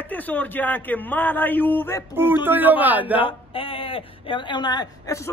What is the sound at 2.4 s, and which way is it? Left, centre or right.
Speech, centre.